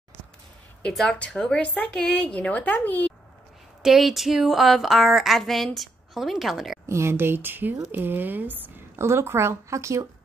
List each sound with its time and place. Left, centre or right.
0.8 s a woman's voice: centre
3.8 s a woman's voice: centre
6.9 s speech: right